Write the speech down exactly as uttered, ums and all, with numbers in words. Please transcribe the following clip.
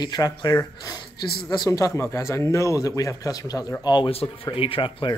eight-track player. Just that's what I'm talking about, guys. I know that we have customers out there always looking for eight-track players.